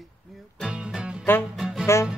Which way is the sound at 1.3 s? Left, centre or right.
Left.